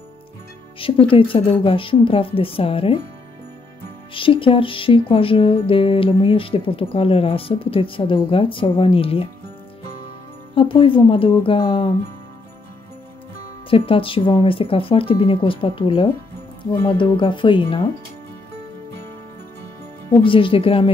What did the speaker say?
Și puteți adăuga și un praf de sare și chiar și coajă de lămâie și de portocală rasă puteți să adăugați sau vanilie. Apoi vom adăuga treptat și vom amesteca foarte bine cu o spatulă. Vom adăuga făina, 80 de grame.